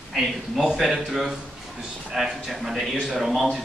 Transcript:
En je kunt nog verder terug, dus eigenlijk zeg maar de eerste romantische.